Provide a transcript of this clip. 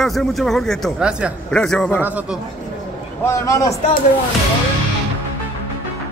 Va a ser mucho mejor que esto. Gracias. Gracias, papá. Un abrazo a todos. Hola, hermano. ¿Cómo estás, hermano?